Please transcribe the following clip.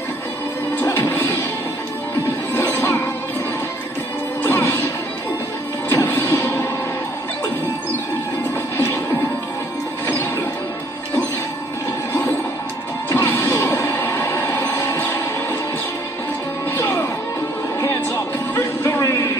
Hands up. Victory!